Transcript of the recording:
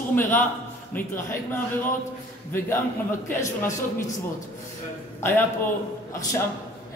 מרע, להתרחק מהעבירות, וגם לבקש ולעשות מצוות. היה פה עכשיו.